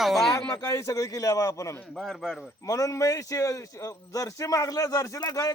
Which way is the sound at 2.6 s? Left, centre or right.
Left.